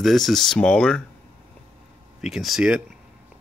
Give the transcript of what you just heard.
This is smaller, if you can see it.